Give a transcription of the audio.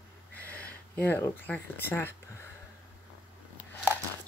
Yeah, it looks like a tap.